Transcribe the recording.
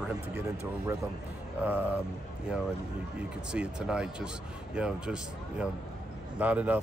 For him to get into a rhythm, and you could see it tonight. Just not enough.